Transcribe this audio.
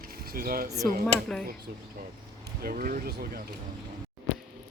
See that? สูงมากเลย Flips over top. Yeah, we were just looking at the wrong one.